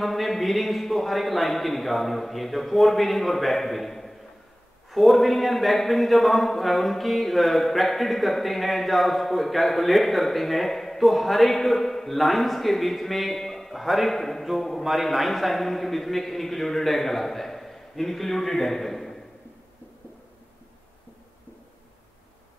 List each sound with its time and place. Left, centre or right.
0.0 s a man's voice: centre